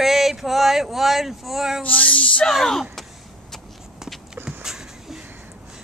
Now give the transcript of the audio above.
3.141. Shut up!